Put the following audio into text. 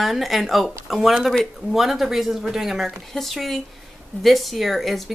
And one of the reasons we're doing American history this year is